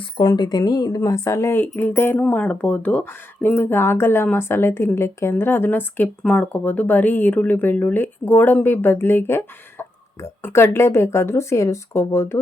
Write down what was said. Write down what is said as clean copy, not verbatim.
ಸೇರಿಸ್ಕೊಂಡಿದ್ದೀನಿ. ಇದು ಮಸಾಲೆ ಇಲ್ಲದೇನೂ ಮಾಡ್ಬೋದು. ನಿಮಗೆ ಆಗಲ್ಲ ಮಸಾಲೆ ತಿನ್ನಲಿಕ್ಕೆ ಅಂದರೆ ಅದನ್ನು ಸ್ಕಿಪ್ ಮಾಡ್ಕೋಬೋದು. ಬರೀ ಈರುಳ್ಳಿ, ಬೆಳ್ಳುಳ್ಳಿ, ಗೋಡಂಬಿ ಬದಲಿಗೆ ಕಡಲೆ ಬೇಕಾದರೂ ಸೇರಿಸ್ಕೋಬೋದು.